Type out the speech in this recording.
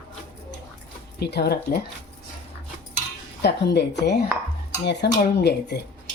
पिठावर आपल्या टाकून द्यायचं आहे आणि असं मळून घ्यायचं आहे.